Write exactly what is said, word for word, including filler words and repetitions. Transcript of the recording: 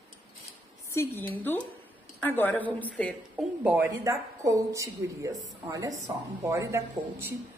Seguindo, agora vamos ter um body da Coach, gurias. Olha só, um body da Coach.